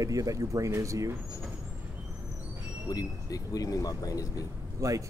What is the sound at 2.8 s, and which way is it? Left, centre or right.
Speech, left.